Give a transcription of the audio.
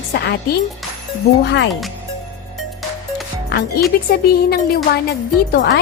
Sa ating buhay. Ang ibig sabihin ng liwanag dito ay